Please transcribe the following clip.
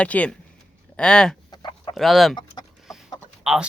Kim? He? Kralım.